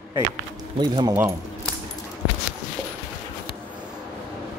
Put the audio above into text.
Hey, leave him alone.